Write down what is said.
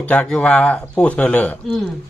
จักอยู่ว่าผู้เทอเลอ อืม